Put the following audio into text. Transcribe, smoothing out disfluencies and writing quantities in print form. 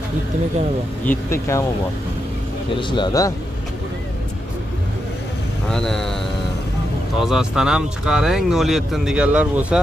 7 kami bor. 7 kami bor. Kelishiladi. Mana tozasidan ham chiqaring 07 deganlar bo'lsa.